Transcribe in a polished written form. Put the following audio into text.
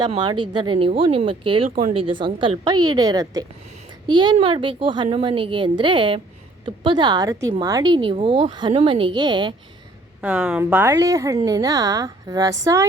ಮಾಡಿದ್ದರೆ ನೀವು ನಿಮ್ಮ ಕೇಳ್ಕೊಂಡಿದ್ದ ಸಂಕಲ್ಪ ಈಡೇರುತ್ತೆ. ಏನು ಮಾಡಬೇಕು ಹನುಮನಿಗೆ ಅಂದರೆ, ತುಪ್ಪದ ಆರತಿ ಮಾಡಿ ನೀವು ಹನುಮನಿಗೆ ಬಾಳೆಹಣ್ಣಿನ ರಸ.